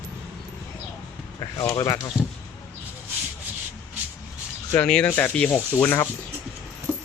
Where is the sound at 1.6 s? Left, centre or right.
Left.